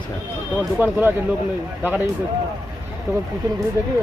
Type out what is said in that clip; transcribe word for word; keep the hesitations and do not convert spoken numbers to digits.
তখন দোকান খোলা আছে, লোক নেই, ডাকাডাকি করছে। তখন পিছন ঘুরে দেখি।